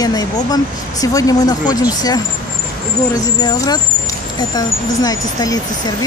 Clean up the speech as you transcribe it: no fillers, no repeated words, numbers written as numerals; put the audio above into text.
Лена и Бобан. Сегодня мы находимся в городе Белград. Это, вы знаете, столица Сербии.